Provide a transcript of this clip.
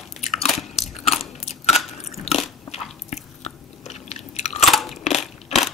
(no speech)